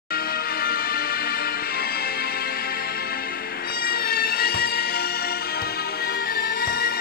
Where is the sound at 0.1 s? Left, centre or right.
Left.